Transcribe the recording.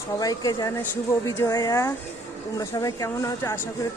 সবাইকে জানাই শুভ বিজয়া। তোমরা সবাই কেমন আছো? আশা করি।